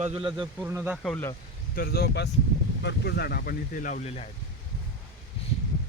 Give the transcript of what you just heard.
बाजूला जर पूर्ण दाखवलं तर जवळपास भरपूर झाडं आपण इथे लावलेले आहेत.